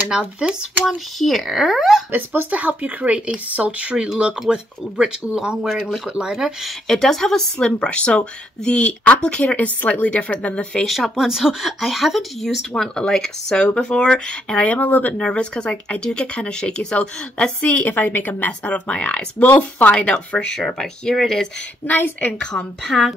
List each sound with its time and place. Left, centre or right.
0.4 s speech: centre
1.2 s speech: centre
2.0 s speech: right
2.5 s speech: right
6.9 s speech: centre
7.5 s speech: centre
10.8 s speech: centre
14.6 s speech: left
20.5 s speech: centre
21.8 s a woman's voice: left
22.4 s speech: centre
22.8 s speech: centre